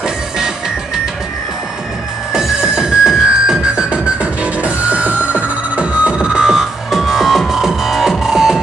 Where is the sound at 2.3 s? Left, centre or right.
Centre.